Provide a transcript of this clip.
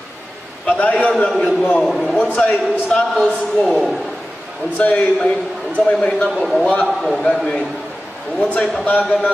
Padayon lang yun mo. Kung unsay status ko, unsay may mahitabo, mawa ko gani. Kung unsay patagan na.